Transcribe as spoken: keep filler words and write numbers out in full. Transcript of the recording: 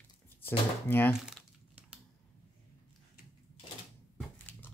W C nie.